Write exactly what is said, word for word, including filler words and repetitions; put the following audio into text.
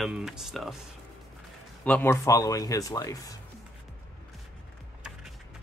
Stuff. A lot more following his life.